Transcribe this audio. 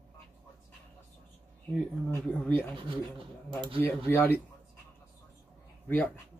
Reality.